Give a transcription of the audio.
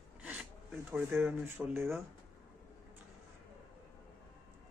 थोड़ी देर अनइंस्टॉल लेगा।